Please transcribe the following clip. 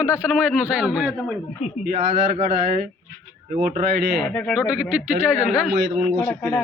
असताना माहित म्हणून सांगितलं. ही आधार कार्ड आहे, हे वोटर ID आहे. टोटल किती? 40 जण का? मयत म्हणून घोषित केले.